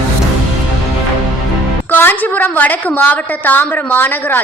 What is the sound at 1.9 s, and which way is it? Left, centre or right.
A woman's voice, left.